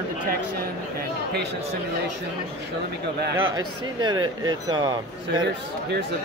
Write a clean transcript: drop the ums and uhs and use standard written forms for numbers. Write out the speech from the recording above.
Detection and patient simulation. So let me go back. Now I see that it's So here's the